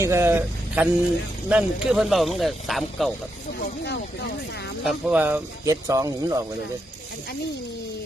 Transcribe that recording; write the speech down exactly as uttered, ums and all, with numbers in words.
นี่ก็คันนั่นคือเพิ่นเบามันก็สามเก้าครับ เก้าเก้าสาม ครับเพราะว่าเจ็ดสองนี่มันออกไปเลยเด้ อันอันนี้นี่